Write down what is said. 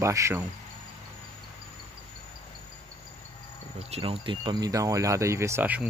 Baixão. Vou tirar um tempo pra me dar uma olhada aí, ver se acho um.